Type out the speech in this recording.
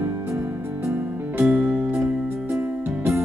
(no speech)